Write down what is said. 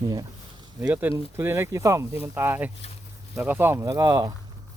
เนี่ยอันนี้ก็เป็นทุเรียนเล็กที่ซ่อมที่มันตาย แล้วก็ซ่อมแล้วก็